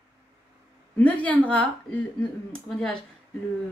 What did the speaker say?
Ne viendra, comment dirais-je,